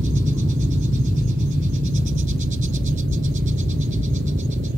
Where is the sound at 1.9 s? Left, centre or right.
Right.